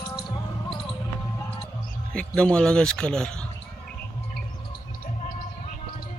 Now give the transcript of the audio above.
એકદમ અલગ જ કલર.